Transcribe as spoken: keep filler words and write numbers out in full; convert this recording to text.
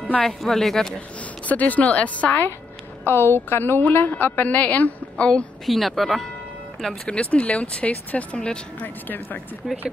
Nej, hvor lækkert. Så det er sådan noget acai og granola og banan og peanut butter. Nå, vi skal næsten lige lave en taste test om lidt. Nej, det skal vi faktisk. Virkelig.